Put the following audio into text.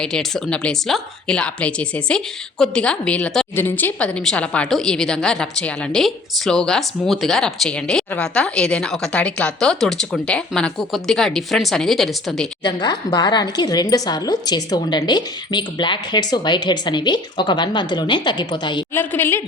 White heads ఉన్న ప్లేస్లో ఇలా అప్లై చేసేసి కొద్దిగా వేళ్ళతో 5 నుంచి 10 నిమిషాల పాటు ఈ విధంగా రబ్ చేయాలండి. స్లోగా స్మూత్గా రబ్ చేయండి. తర్వాత ఏదైనా ఒక తడి క్లాత్తో తుడుచుకుంటే మనకు కొద్దిగా డిఫరెన్స్ అనేది తెలుస్తుంది. ఈ విధంగా వారానికి 2 సార్లు చేస్తూ ఉండండి. మీకు black heads, white heads అనేవి ఒక 1 మంత్లోనే తగ్గిపోతాయి. పార్లర్కి వెళ్ళి.